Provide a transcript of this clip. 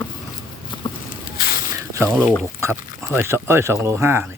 2 โล 6ครับเอ้ย2 โล 5เลย